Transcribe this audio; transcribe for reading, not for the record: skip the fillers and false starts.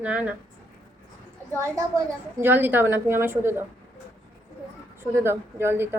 না না, জলটা পড়ে যাবে। জল দিতে হবে না, তুমি আমায় শুধু দাও, শুধু দাও, জল দিতে।